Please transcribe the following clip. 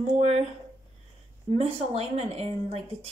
More misalignment in like the